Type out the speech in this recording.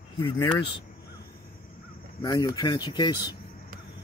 Heated mirrors, manual transfer case.